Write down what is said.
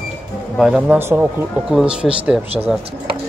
Bayramdan sonra okul alışverişi de yapacağız artık.